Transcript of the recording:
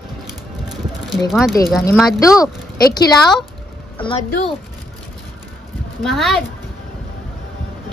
देखो हाँ, देगा नहीं। मधु एक खिलाओ, मधु, महद।